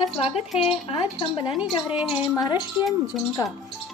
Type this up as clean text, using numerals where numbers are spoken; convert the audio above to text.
स्वागत है। आज हम बनाने जा रहे हैं महाराष्ट्रियन झुणका।